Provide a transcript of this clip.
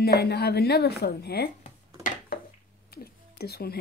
And then I have another phone here. This one here.